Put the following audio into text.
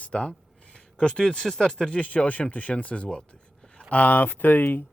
Kosztuje 348 tysięcy złotych. A w tej